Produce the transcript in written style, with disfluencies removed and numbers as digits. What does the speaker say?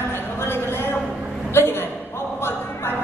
ไหนเขาก็เล่นกันแล้ว เล่นยังไง พอเปิดขึ้นไป